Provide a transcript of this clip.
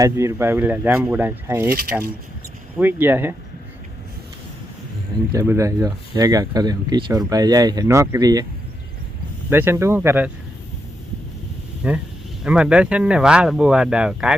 રાજવીરભાઈ ઓલા જાંબુડા છાંય હિંચકામાં સુઈ ગયા છે. નીચે બધા જો ભેગા કરે. કિશોરભાઈ જાય છે નોકરીએ. દર્શન, તું શું કરે છે? હે, એમાં દર્શન ને વાળ બહુ આડા આવે.